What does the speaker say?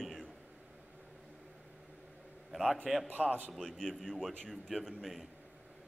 You. And I can't possibly give you what you've given me.